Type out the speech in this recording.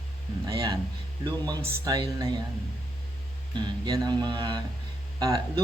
Ayan, lumang style na yan. Yan ang mga